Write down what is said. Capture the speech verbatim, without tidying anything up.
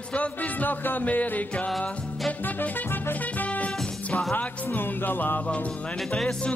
Dorf bis nach Amerika. Zwei Haxen und ein Laberl, eine Dress.